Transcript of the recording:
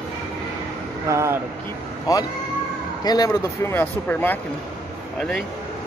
Cara, que... Olha, quem lembra do filme A Super Máquina? Olha aí.